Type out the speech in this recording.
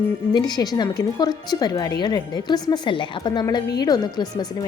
ഇതിന് ശേഷം നമുക്കിന്ന് കുറച്ച് പരിപാടികളുണ്ട്. ക്രിസ്മസ് അല്ലേ, അപ്പം നമ്മളെ വീടൊന്ന് ക്രിസ്മസിന്.